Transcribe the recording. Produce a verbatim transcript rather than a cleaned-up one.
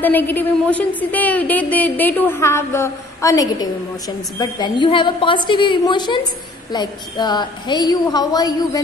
The negative emotions, they they, they, they do have uh, a negative emotions. But when you have a positive emotions, like uh, hey you, how are you, when